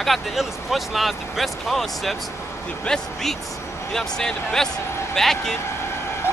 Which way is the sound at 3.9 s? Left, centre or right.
Centre.